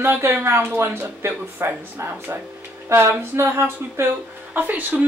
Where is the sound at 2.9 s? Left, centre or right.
Right.